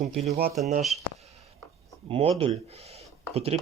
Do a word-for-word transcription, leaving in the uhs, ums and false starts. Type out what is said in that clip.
Компілювати наш модуль потрібно.